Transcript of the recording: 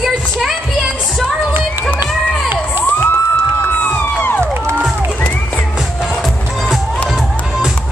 Your champion, Charlotte Camaris!